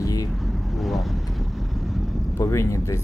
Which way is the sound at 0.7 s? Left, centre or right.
Centre.